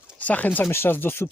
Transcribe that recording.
Zachęcam jeszcze raz do